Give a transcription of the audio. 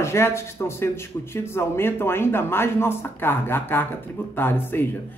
Projetos que estão sendo discutidos aumentam ainda mais nossa carga, a carga tributária, ou seja,